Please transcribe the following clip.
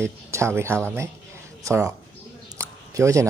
ချပေးထားပါမယ်။ဆိုတော့ပြောချင်တာ။